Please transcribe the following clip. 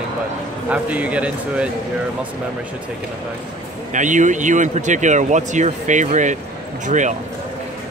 But after you get into it, your muscle memory should take an effect. Now, you in particular, what's your favorite drill?